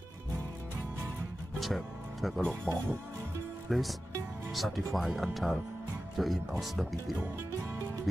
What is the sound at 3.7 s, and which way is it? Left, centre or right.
Speech, centre.